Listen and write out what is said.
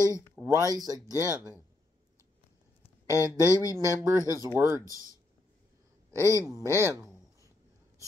rise again. And they remember his words. Amen.